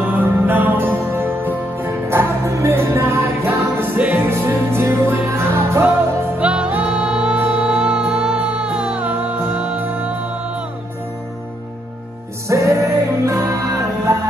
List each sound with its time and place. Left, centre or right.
0.0 s music: right
6.4 s music: centre
9.4 s music: right
12.4 s music: right